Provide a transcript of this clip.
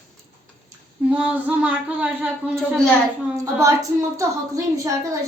Muazzam arkadaşlar, konuşamıyorum Çok güzel. şu anda. Abartılmakta haklıymış arkadaşlar.